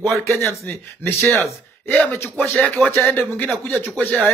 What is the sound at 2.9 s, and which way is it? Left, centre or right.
Speech, left.